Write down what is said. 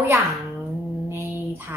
อย่างในไท